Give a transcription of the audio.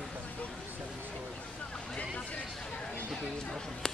But they didn't open it.